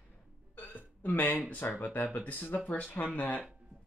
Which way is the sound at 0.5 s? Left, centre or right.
Left.